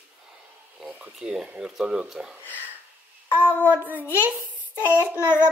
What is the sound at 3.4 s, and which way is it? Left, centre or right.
Child singing, left.